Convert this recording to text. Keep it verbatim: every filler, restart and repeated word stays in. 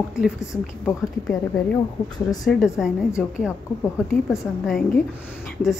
मुख्तलिफ़ किस्म की बहुत ही प्यारे प्यारे और ख़ूबसूरत से डिज़ाइन है जो कि आपको बहुत ही पसंद आएंगे। जैसे।